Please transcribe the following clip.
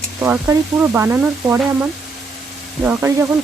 তরকারি পুরো বানানোর পরে আমার তরকারি যখন